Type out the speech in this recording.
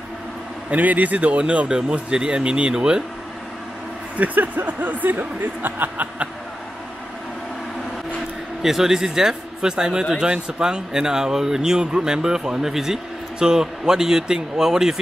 Anyway, this is the owner of the most JDM Mini in the world. Okay, so this is Jeff, first timer to join Sepang and our new group member for MFEZ. So what do you think? What do you feel?